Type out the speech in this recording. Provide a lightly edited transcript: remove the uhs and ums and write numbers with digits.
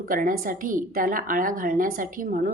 करण्यासाठी, त्याला आळा घालण्यासाठी म्हणून.